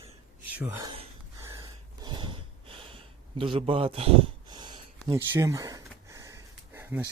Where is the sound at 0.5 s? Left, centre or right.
Centre.